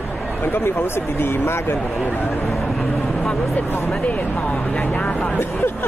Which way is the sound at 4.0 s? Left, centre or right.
Left.